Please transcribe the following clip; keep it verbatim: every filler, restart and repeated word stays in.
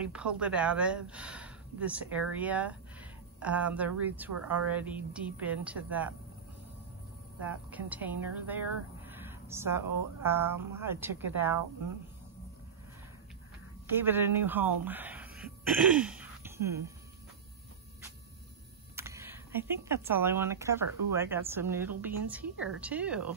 We pulled it out of this area. Um, the roots were already deep into that, that container there. So um, I took it out and gave it a new home. Hmm. I think that's all I want to cover. Ooh, I got some noodle beans here too.